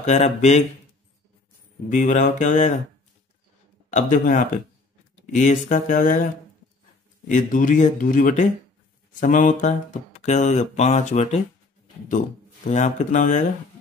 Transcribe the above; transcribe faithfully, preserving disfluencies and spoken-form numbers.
कह रहा वेग बी बराबर क्या हो जाएगा, अब देखो यहाँ पे ये इसका क्या हो जाएगा, ये दूरी है, दूरी बटे समय होता है, तो क्या हो जाएगा पाँच बटे दो, तो यहाँ कितना हो जाएगा।